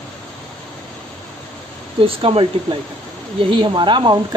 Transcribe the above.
तो इसका मल्टीप्लाई कर देना, यही हमारा अमाउंट।